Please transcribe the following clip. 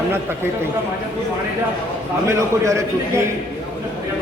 એમના તકે થઈ છે. અમે લોકો જ્યારે ચૂંટણી